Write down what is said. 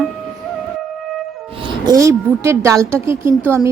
এই বুটের ডালটাকে কিন্তু আমি